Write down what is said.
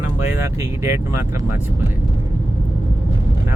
పోయేదాకా ఈ డేట్ మాత్రం మర్చిపోలేదు.